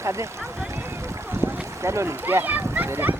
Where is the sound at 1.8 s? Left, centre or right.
Right.